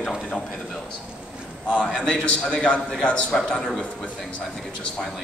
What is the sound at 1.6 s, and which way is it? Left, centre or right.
A man's voice, left.